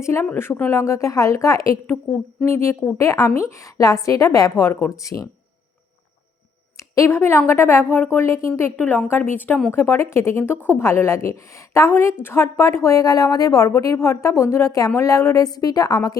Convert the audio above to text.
ছিলাম। শুকনো লঙ্কাকে হালকা একটু কুটনি দিয়ে কুটে আমি লাস্টে এটা ব্যবহার করছি। এইভাবে লঙ্কাটা ব্যবহার করলে কিন্তু একটু লঙ্কার বীজটা মুখে পড়ে, খেতে কিন্তু খুব ভালো লাগে। তাহলে ঝটপট হয়ে গেল আমাদের বরবটির ভর্তা। বন্ধুরা, কেমন লাগলো রেসিপিটা আমাকে